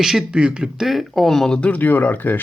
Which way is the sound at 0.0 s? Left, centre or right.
Centre.